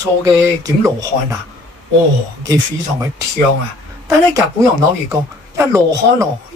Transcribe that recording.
做个金罗汉啊，哦，佢非常个强啊。但係厥餔娘摎佢講，這羅漢哦，